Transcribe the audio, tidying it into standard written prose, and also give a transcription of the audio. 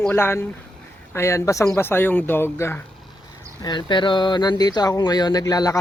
Ulan. Ayan, basang-basa yung dog. Ayan, pero nandito ako ngayon, naglalakad.